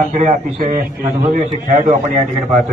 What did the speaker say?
अतिशय अनुभवी असे खेळाडू आपण या ठिकाणी पाहतो.